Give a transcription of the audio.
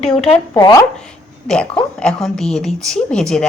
ওঠার পর দেখো এখন দিয়ে দিচ্ছি ভেজে।